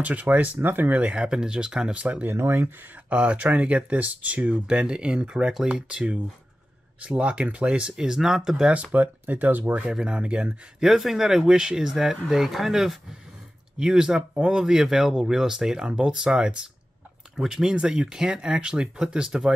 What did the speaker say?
Once or twice, nothing really happened. It's just kind of slightly annoying. Trying to get this to bend in correctly to lock in place is not the best, but it does work every now and again. The other thing that I wish is that they kind of used up all of the available real estate on both sides, which means that you can't actually put this device.